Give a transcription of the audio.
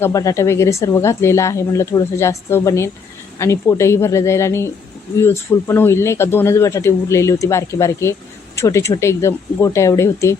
बटाटा वगैरे सर्व घातलेलं आहे. म्हणलं थोडंसं जास्त बनेल आणि पोटही भरलं जाईल आणि युजफुल पण होईल नाही का. दोनच बटाटे उरलेले होते, बारके बारके, छोटे छोटे एकदम गोट्या एवढे होते.